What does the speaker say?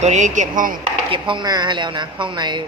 ตัวนี้เก็บห้องหน้าให้แล้วนะ ห้องใน